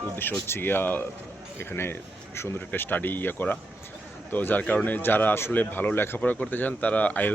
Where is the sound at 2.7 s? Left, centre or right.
Left.